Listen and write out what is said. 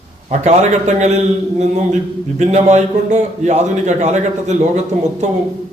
ആ കാലഘട്ടങ്ങളിൽ നിന്നും വിഭിന്നമായിക്കൊണ്ട് ഈ ആധുനിക കാലഘട്ടത്തിൽ ലോകത്ത് മൊത്തവും